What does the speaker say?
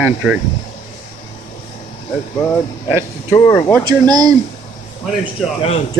Pantry. That's Bud. That's the tour. What's your name? My name's John.